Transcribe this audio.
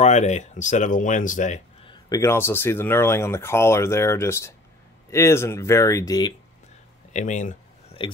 Friday instead of a Wednesday. We can also see the knurling on the collar there just isn't very deep. I mean,